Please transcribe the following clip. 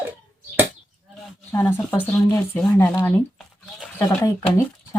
छान असं पसरून घ्यायचं भांड्याला आणि त्याच्यात आता हे कणिक छान.